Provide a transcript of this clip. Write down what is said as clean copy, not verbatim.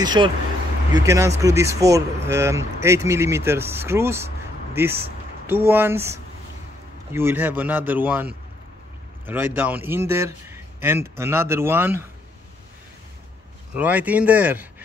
Sure, you can unscrew these four 8mm screws, these two ones. You will have another one right down in there and another one right in there.